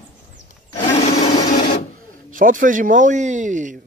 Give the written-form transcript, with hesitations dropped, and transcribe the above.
Solta o freio de mão e